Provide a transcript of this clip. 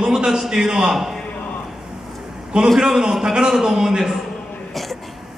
どもたちっていうのはこのクラブの宝だと思うんです。